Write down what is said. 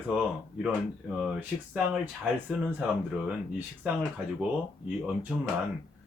그래서 이런 식상을 잘 쓰는 사람들은 이 식상을 가지고 이 엄청난